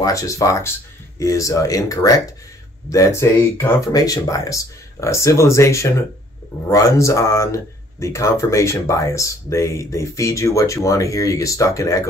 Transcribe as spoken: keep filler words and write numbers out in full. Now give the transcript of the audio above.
Watches Fox is uh, incorrect. That's a confirmation bias. Uh, civilization runs on the confirmation bias. They, they feed you what you want to hear. You get stuck in echo.